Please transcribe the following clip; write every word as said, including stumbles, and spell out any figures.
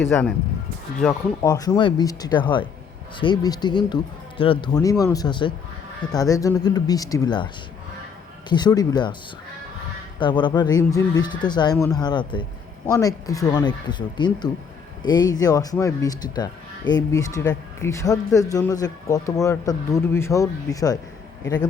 জানেন, যখন অসময়ে বৃষ্টিটা হয়, সেই বৃষ্টি কিন্তু যারা ধনী মানুষ আছে তাদের জন্য কিন্তু বৃষ্টি বিলাস, খিচুড়ি বিলাস, তারপর আপনার রিমঝিম বৃষ্টিতে চায় মন হারাতে, অনেক কিছু অনেক কিছু। কিন্তু এই যে অসময়ে বৃষ্টিটা, এই বৃষ্টিটা কৃষকদের জন্য যে কত বড় একটা দুর্বিষহ বিষয়, এটা কিন্তু।